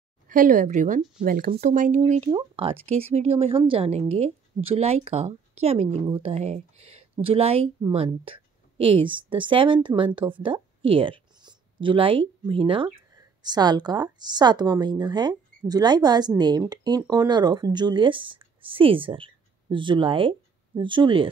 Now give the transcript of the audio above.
Hello everyone, welcome to my new video. आज के इस वीडियो में हम जानेंगे जुलाई का क्या मीनिंग होता है। July month is the seventh month of the year. जुलाई महीना साल का सातवां महीना है। July was named in honour of Julius Caesar. July Julius.